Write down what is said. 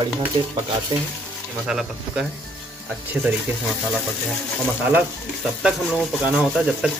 बढ़िया से पकाते हैं। ये मसाला पक चुका है, अच्छे तरीके से मसाला पक गया है। और मसाला तब तक हम लोगों को पकाना होता है जब तक